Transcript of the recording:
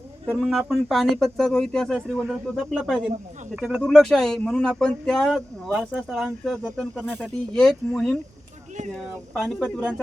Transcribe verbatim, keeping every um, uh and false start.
तर मग आपण पानिपतचा जो इतिहास आहे श्रीगोंद्याचा तो जपला पाहिजे, त्याच्याकडे दुर्लक्ष आहे. म्हणून आपण त्या वारसा स्थळांचं जतन करण्यासाठी एक मोहीम अं, पानिपत वीरांचा.